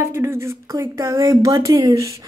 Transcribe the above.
Have to do is just click that red button.